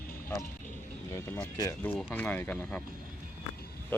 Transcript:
ครับ เดี๋ยวจะมาแกะดูข้างในกันนะครับ